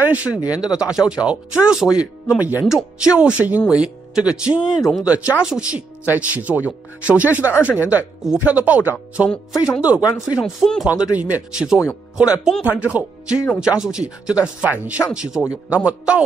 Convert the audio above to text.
30年代的大萧条之所以那么严重，就是因为这个金融的加速器在起作用。首先是在20年代，股票的暴涨从非常乐观、非常疯狂的这一面起作用，后来崩盘之后，金融加速器就在反向起作用。那么到